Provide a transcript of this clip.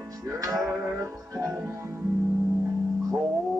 You're cold, cold.